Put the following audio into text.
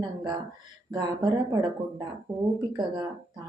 గాబరా పడకుండా ఓపికగా.